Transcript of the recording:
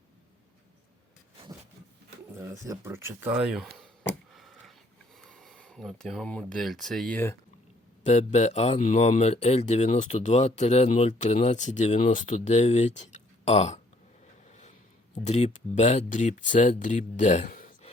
Зараз я прочитаю. От його модель. Це є ПБА номер L92-01399А /Б /С /Д.